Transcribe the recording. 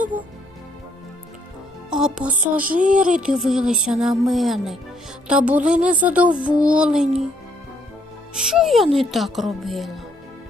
А пасажири дивилися на мене та були незадоволені. Що я не так робила?